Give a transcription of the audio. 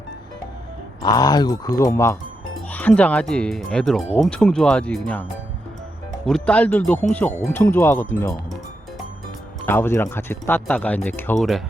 아이고, 그거 막 환장하지. 애들 엄청 좋아하지. 그냥 우리 딸들도 홍시 엄청 좋아하거든요. 아버지랑 같이 땄다가 이제 겨울에.